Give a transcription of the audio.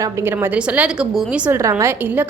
அப்படிங்கிற மாதிரி சொல்ல அதுக்கு பூமி சொல்கிறாங்க, இல்லை.